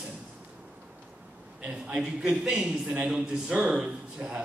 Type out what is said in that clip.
And if I do good things, then I don't deserve to have